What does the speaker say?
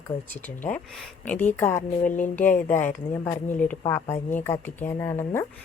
വെച്ചിട്ടുണ്ട്. ഇത് ഈ കാർണിവലിന്റെ ഇതായിരുന്നു. ഞാൻ പറഞ്ഞില്ലേ ഒരു പാപ്പാഞ്ഞിയെ കത്തിക്കാനാണെന്ന്.